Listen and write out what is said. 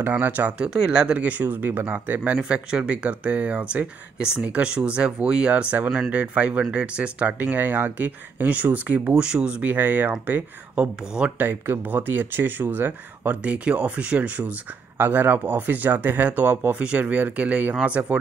बनाना चाहते हो तो ये लेदर के शूज़ भी बनाते हैं, मैन्युफैक्चर भी करते हैं यहाँ से। ये स्नीकर शूज़ है, वही यार 700 500 से स्टार्टिंग है यहाँ की इन शूज़ की। बूट शूज़ भी है यहाँ पे और बहुत टाइप के बहुत ही अच्छे शूज़ हैं। और देखिए ऑफिशियल शूज़, अगर आप ऑफिस जाते हैं तो आप ऑफिशियल वेयर के लिए यहाँ से।